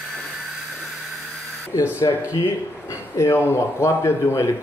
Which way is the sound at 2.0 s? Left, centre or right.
Left.